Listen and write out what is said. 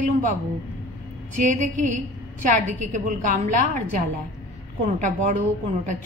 এলুম বাবু। চেয়ে দেখি চারদিকে কেবল গামলা আর জ্বালা, কোনোটা বড় কোনোটা।